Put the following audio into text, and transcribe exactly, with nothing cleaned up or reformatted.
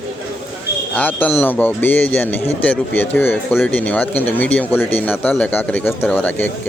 આ તલનો ભાવ બે હજાર ને સિત્તેર રૂપિયા થયો. ક્વોલિટીની વાત કરીએ તો મીડિયમ ક્વોલિટીના તલ, કાંકરી કસ્તરવાળા કેક.